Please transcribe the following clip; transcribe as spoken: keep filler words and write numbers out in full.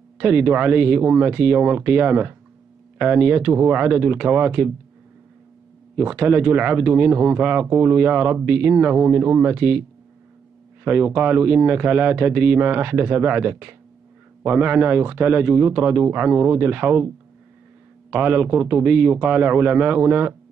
ترد عليه أمتي يوم القيامة، آنيته عدد الكواكب، يختلج العبد منهم فأقول: يا رب إنه من أمتي، فيقال: إنك لا تدري ما أحدث بعدك. ومعنى يختلج يطرد عن ورود الحوض. قال القرطبي: قال علماؤنا: